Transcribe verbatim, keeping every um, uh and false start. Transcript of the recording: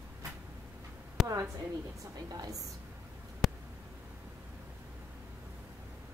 Hold on, I need to get something, guys.